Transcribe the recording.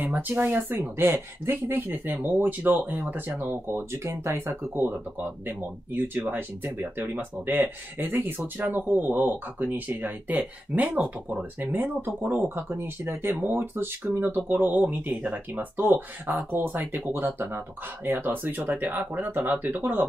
間違いやすいので、ぜひぜひですね、もう一度、私受験対策講座とかでも YouTube 配信全部やっておりますので、ぜひそちらの方を確認していただいて、目のところですね、目のところを確認していただいて、もう一度仕組みのところを見ていただきますと、あ、虹彩ってここだったなとか、あとは水晶体って、あ、これだったなというところが